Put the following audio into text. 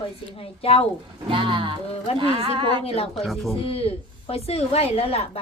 ข่อยสิให้เจ้า จ้า เออ วันที่ 16 นี่ล่ะข่อยสิซื้อ ข่อยซื้อไว้แล้วล่ะ